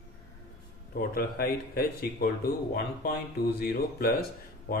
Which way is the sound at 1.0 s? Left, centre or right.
Left.